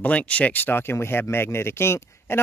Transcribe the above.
Blank check stock, and we have magnetic ink. And